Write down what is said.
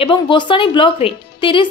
ଏବଂ ଗୋସାଣୀ ବ୍ଲକରେ 30।